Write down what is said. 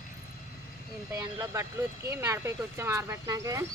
ఇంత ఎండలో బట్టలు ఉతికి మేడపైకి వచ్చాం ఆరబెట్టినాక.